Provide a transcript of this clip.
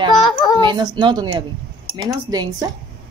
Menos, no, Tony David, menos densa.